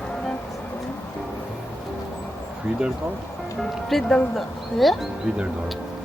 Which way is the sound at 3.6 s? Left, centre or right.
Centre.